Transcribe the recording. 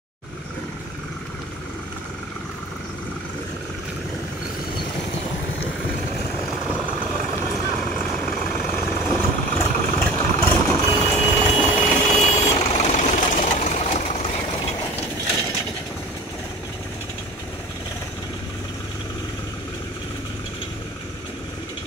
(no speech)